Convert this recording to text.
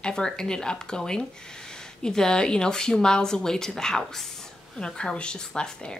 Ever ended up going the, few miles away to the house, and her car was just left there.